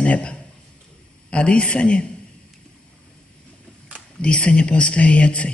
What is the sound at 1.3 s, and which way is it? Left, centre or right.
Speech, left.